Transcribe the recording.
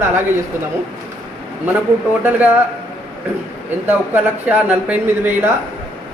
అలాగే చేసుకుందాము. మనకు టోటల్గా ఎంత 1,48,000.